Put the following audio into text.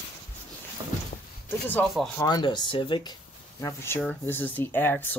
I think it's off a Honda Civic. Not for sure. This is the axle.